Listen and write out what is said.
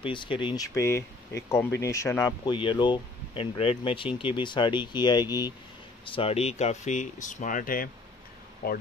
Rupees के range पे एक कॉम्बिनेशन आपको yellow and red matching की भी साड़ी की आएगी। साड़ी काफ़ी स्मार्ट है और।